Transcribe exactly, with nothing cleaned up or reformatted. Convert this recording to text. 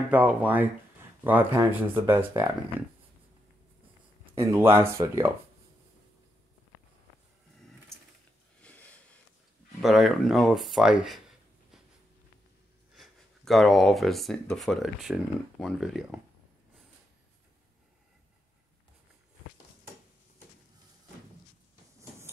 About why Rob Pattinson's the best Batman in the last video. But I don't know if I got all of his, the footage in one video.